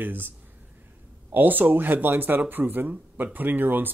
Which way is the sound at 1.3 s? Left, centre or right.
Right.